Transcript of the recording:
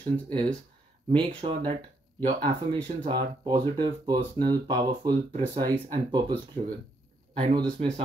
Is make sure that your affirmations are positive, personal, powerful, precise, and purpose driven. I know this may sound